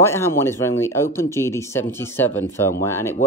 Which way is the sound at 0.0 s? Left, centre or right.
Centre.